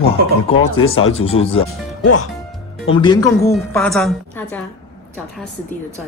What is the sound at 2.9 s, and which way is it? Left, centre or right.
Speech, centre.